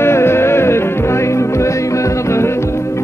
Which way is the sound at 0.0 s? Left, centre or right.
Left.